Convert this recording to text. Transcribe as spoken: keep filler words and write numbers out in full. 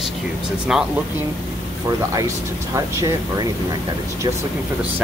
Cubes. It's not looking for the ice to touch it or anything like that. It's just looking for the